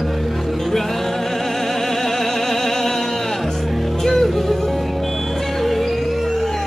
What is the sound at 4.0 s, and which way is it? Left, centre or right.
Music, centre.